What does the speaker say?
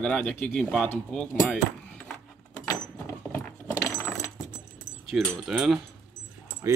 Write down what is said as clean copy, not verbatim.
Grade aqui que empata um pouco, mas tirou, tá vendo? Aí.